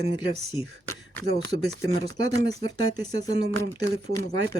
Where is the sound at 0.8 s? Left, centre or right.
Centre.